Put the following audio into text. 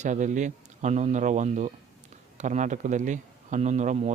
ಒಡಿಶಾದಲ್ಲಿ 1101, ಕರ್ನಾಟಕದಲ್ಲಿ 1130.